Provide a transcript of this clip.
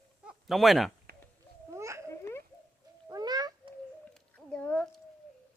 ¿Están buenas? Una, dos.